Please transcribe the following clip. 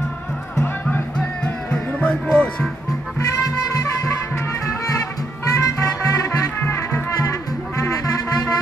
Vino mai încoace.